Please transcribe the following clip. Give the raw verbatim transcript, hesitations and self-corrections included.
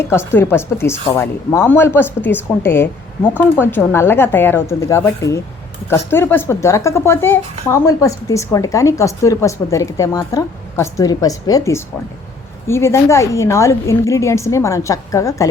కస్తూరి పసుపు తీసుకోవాలి. మామూలు పసుపు తీసుకుంటే ముఖం కొంచెం నల్లగా తయారవుతుంది కాబట్టి కస్తూరి పసుపు దొరకకపోతే మామూలు పసుపు తీసుకోండి, కానీ కస్తూరి పసుపు దొరికితే మాత్రం కస్తూరి పసుపే తీసుకోండి. ఈ విధంగా ఈ నాలుగు ఇంగ్రీడియంట్స్ని మనం చక్కగా కలిపి.